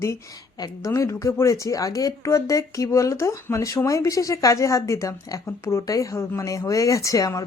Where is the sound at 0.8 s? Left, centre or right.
Left.